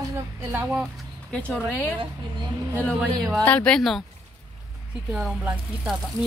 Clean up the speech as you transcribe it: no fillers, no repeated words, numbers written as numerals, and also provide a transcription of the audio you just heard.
El agua que chorrea se lo va a llevar. Tal vez no. Sí quedaron blanquitas.